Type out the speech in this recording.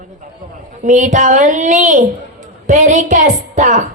మిగతావన్నీ పెరికేస్తా.